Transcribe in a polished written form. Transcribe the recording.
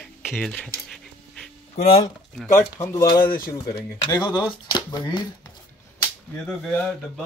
खेल रहे। कुणाल कट, हम दोबारा से शुरू करेंगे। देखो दोस्त बघीर, ये तो गया डब्बा।